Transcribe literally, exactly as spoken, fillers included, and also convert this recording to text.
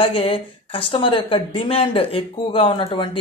అలాగే కస్టమర్ యొక్క డిమాండ్ ఎక్కువగా ఉన్నటువంటి.